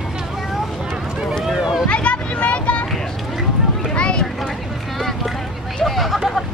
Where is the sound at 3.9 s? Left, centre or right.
Left.